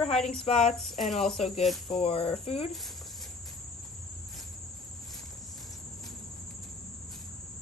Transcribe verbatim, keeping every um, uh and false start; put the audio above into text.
Hiding spots and also good for food.